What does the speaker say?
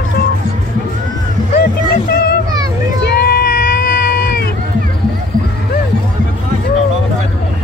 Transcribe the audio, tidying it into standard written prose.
Yay!